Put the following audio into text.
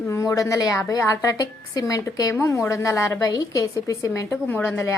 350, UltraTech సిమెంట్కి ఏమో 360, KCP సిమెంట్కు 350.